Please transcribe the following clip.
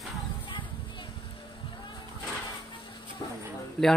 两。